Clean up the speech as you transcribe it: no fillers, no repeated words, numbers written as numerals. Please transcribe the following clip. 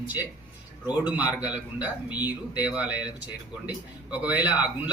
నుంచే రోడ్డు మార్గాల గుండా మీరు దేవాలయాలకు చేరుకోండి. ఒకవేళ ఆ గుండ్ల